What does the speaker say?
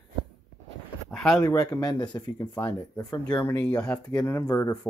I highly recommend this if you can find it. They're from Germany. You'll have to get an inverter for